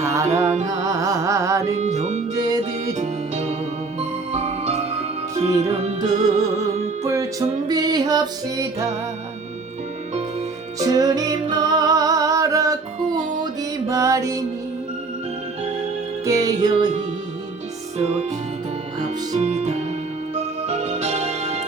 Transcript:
사랑하는 형제들이여, 기름 등불 준비합시다. 주님 나라 곧 임하리니 깨어있어 기도합시다.